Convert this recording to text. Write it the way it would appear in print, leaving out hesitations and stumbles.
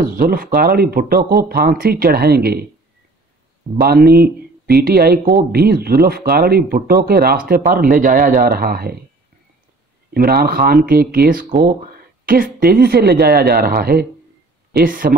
ज़ुल्फ़िकार अली भुट्टो को फांसी चढ़ाएंगे। बानी पीटीआई को भी ज़ुल्फ़िकार अली भुट्टो के रास्ते पर ले जाया जा रहा है। इमरान खान के केस को किस तेज़ी से ले जाया जा रहा है, इस।